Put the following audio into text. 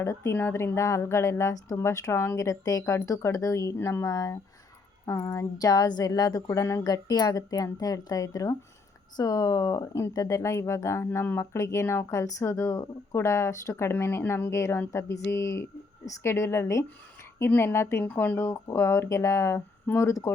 ತಿನ್ನೋದ್ರಿಂದ ಹಲ್ಲುಗಳೆಲ್ಲ ತುಂಬ ಸ್ಟ್ರಾಂಗ್ ಇರುತ್ತೆ. ಕಡಿದು ಕಡಿದು ಈ ನಮ್ಮ ಜಾಸ್ ಎಲ್ಲದು ಕೂಡ ಗಟ್ಟಿ ಆಗುತ್ತೆ ಅಂತ ಹೇಳ್ತಾಯಿದ್ರು. ಸೊ ಇಂಥದ್ದೆಲ್ಲ ಇವಾಗ ನಮ್ಮ ಮಕ್ಕಳಿಗೆ ನಾವು ಕಲಿಸೋದು ಕೂಡ ಅಷ್ಟು ಕಡಿಮೆನೇ. ನಮಗೆ ಇರುವಂಥ ಬ್ಯುಸಿ ಸ್ಕೆಡ್ಯೂಲಲ್ಲಿ ಇದನ್ನೆಲ್ಲ ತಿಂದ್ಕೊಂಡು ಅವ್ರಿಗೆಲ್ಲ ಮುರಿದು.